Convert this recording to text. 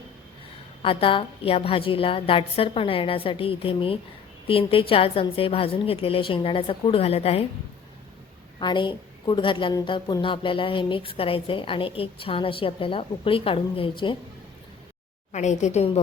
आता या भाजीला दाटसरपणा येण्यासाठी इथे मी 3 ते 4 चमचे भाजून घेतलेले शेंगदाण्याचा कूट घालत आहे आणि कूट घातल्यानंतर पुन्हा आपल्याला हे मिक्स करायचे आणि एक छान अशी आपल्याला उकळी काढून घ्यायची. आणि इथे तुम्ही